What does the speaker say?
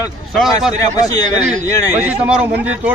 સ્થળ પર તપાસ કરી પછી તમારું મંદિર તોડ.